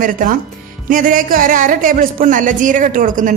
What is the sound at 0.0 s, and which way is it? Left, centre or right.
A woman's voice, right.